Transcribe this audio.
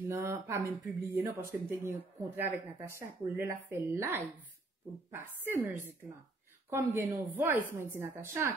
Lan pa menm pibliye non, paske m te gen kontra avèk Natacha pou lè l ap fè live, pou l pase mizik lan. Kòm gen yon voice, mwen di Natacha.